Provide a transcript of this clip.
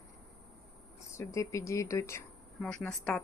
Сюди підійдуть, можна стати.